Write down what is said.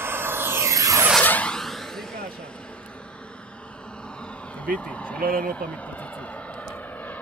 תפסיק העשן. קיוויתי, שלא יהיה לנו עוד פעם התפוצצות.